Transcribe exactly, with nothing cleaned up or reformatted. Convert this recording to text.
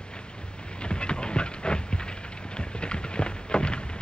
(no speech)